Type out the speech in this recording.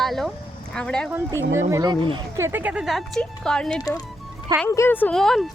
Hello, আমরা এখন তিনজন মিলে খেতে খেতে যাচ্ছি Cornetto. Thank you Suman.